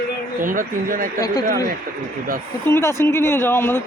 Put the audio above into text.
তোমরা তিনজন একটা তুলবে, আমি একটা তুলছি, বাস। তো তুমি তাসিনকে নিয়ে যাও, আমাদের।